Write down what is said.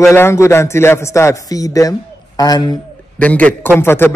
Well and good until you have to start feed them and them get comfortable.